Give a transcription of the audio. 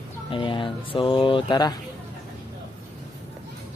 Ayan. So tara.